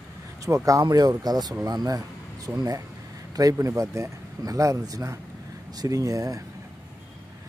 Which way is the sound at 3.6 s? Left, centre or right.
Right.